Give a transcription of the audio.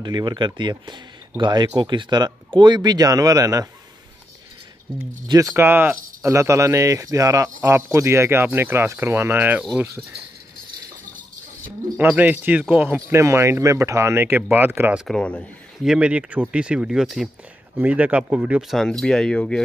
Deliver करती है। गाय को किस तरह, कोई भी जानवर है ना जिसका अल्लाह ताला ने इख्तियार आपको दिया है कि आपने क्रॉस करवाना है, उस आपने इस चीज़ को अपने माइंड में बैठाने के बाद क्रॉस करवाना है। ये मेरी एक छोटी सी वीडियो थी, उम्मीद है कि आपको वीडियो पसंद भी आई होगी।